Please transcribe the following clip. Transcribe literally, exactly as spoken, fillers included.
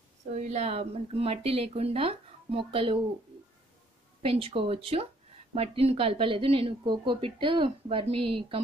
So ఇలా మనకు మట్టి లేకుండా మొక్కలు పెంచుకోవచ్చు. మట్టిని కలపలేదు నేను, కోకోపిట్ వర్మీ.